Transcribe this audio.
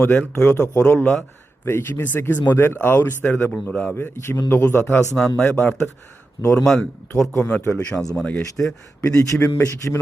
Model Toyota Corolla ve 2008 model Auris'lerde bulunur abi. 2009'da hatasını anlayıp artık normal tork konvertörlü şanzımana geçti. Bir de 2005-2010